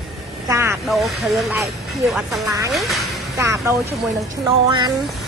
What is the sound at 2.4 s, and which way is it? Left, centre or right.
Speech, centre.